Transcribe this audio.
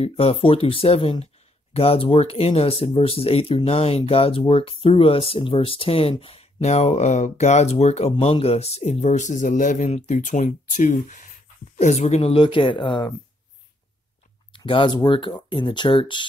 4 through 7, God's work in us in verses 8 through 9, God's work through us in verse 10, now God's work among us in verses 11 through 22, as we're going to look at God's work in the church.